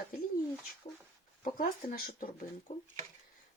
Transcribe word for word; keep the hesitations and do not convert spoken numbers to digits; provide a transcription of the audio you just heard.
Лінієчку, покласти нашу торбинку.